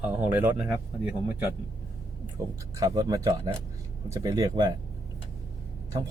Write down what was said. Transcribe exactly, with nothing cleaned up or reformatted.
ของหกเลยรถนะครับพอดีผมมาจอด ผมขับรถมาจอดนะผมจะไปเรียกว่า ทั้ง